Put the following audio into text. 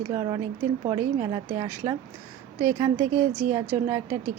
আর অনেকদিন পরেই মেলাতে আসলাম। তো এখান থেকে জিয়ার জন্য একটা টিকিট।